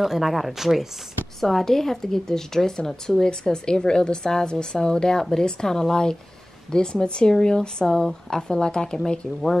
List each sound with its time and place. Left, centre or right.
0.0 s speech: centre
1.4 s a woman's voice: centre
7.8 s a woman's voice: centre